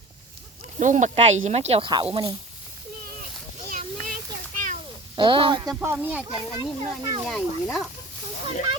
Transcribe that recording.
ลุงบักไก่สิมาเกี่ยวเขามานี่ เออ จะพ่อเมียจังอันนี้น้อยยิ้มใหญ่เนาะ.